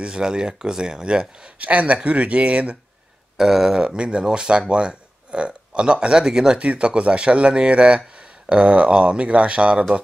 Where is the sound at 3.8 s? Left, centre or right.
Right.